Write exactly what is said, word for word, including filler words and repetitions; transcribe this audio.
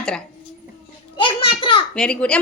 માત્રા. એક માત્ર. Very good.